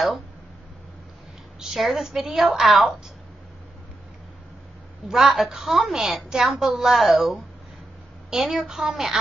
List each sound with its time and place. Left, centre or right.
1.6 s a woman's voice: centre
5.0 s a woman's voice: centre